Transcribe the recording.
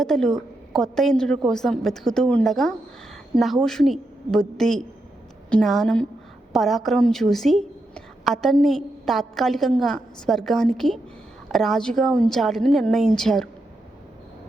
దేవతలు కొత్త ఇంద్రుడి కోసం వెతుకుతూ ఉండగా నహుషుని బుద్ధి, జ్ఞానం, పరాక్రమం చూసి అతన్ని తాత్కాలికంగా స్వర్గానికి రాజుగా ఉంచాలని నిర్ణయించారు.